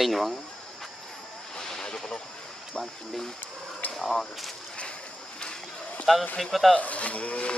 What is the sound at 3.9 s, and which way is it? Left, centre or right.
Speech, centre.